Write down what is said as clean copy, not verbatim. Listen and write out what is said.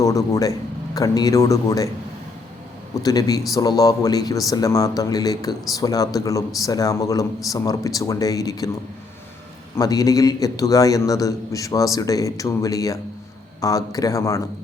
ോടുകൂടെ കണ്ണീരോടുകൂടെ മുത്തുനബി സ്വല്ലല്ലാഹു അലൈഹി വസല്ലമ തങ്ങളിലേക്ക് സ്വലാത്തുകളും സലാമുകളും സമർപ്പിച്ചുകൊണ്ടേയിരിക്കുന്നു. മദീനയിൽ എത്തുക എന്നത് വിശ്വാസിയുടെ ഏറ്റവും വലിയ ആഗ്രഹമാണ്.